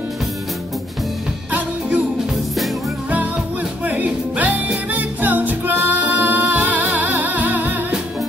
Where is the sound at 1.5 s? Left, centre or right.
Right.